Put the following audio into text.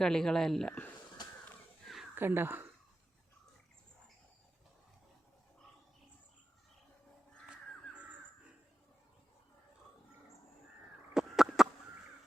കളികളെല്ലാം കണ്ടോ.